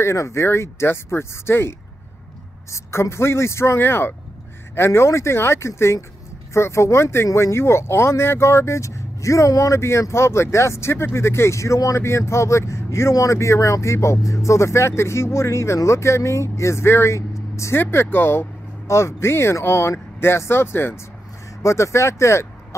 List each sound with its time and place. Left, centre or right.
0.0 s speech: left
17.3 s vehicle: left
17.7 s speech: left
21.6 s speech: left